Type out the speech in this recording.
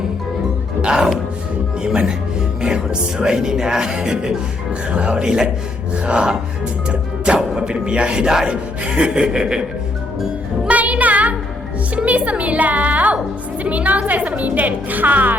อ้าว นี่มันแม่คนสวยนี่นะ คราวนี้แหละข้าจะจับเจ้ามาเป็นเมียให้ได้ ไม่นะ ฉันมีสามีแล้ว ฉันจะไม่นอกใจสามีเด็ดขาด